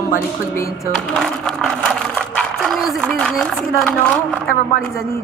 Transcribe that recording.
Somebody could be into the music business, you don't know. Everybody's a DJ.